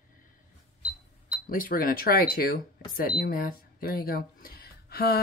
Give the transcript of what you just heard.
At least we're going to try to. It's that new math. There you go. Hi.